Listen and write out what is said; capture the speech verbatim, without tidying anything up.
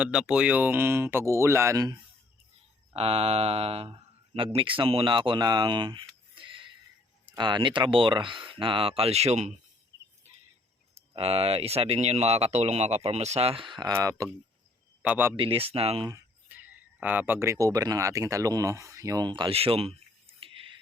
Na po yung pag-uulan, ah, nagmix na muna ako ng uh, Nitrabor na calcium. Ah, isa din yun makakatulong mga ka-farmers sa uh, pagpapabilis ng ah, pag-recover ng ating talong, no, yung calcium.